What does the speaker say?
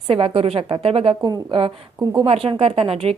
सेवा करू शकता. तर बघा, कुंकुमार्चन करताना जे